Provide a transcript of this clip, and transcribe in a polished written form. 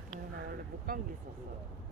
나 원래 목감기 있었어.